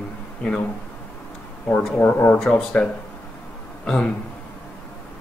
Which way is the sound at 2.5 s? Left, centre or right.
Centre.